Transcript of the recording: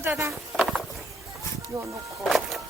요 놓고.